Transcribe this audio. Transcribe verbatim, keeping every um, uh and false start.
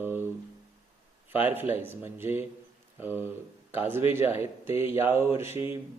फायरफ्लाईज म्हणजे काजवे जे आहेत ते यावर्षी.